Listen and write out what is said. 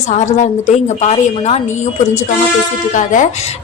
சாரதா இருந்துட்டு, இங்கே பாரு யமுனா, நீயும் புரிஞ்சுக்காம பேசிட்டு இருக்காத.